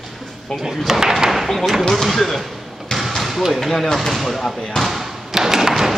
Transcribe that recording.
疯狂浴场，疯狂浴场会出现的。对，尿尿生活的阿伯啊。